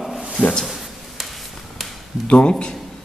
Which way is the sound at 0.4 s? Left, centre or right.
Centre.